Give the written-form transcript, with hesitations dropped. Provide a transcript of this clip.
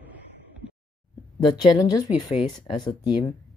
The challenges we face as a team